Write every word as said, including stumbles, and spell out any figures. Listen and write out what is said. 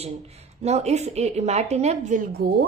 Now if imatinib will go